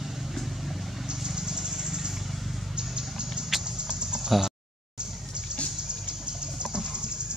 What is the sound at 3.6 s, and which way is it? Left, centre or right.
Rodents, right.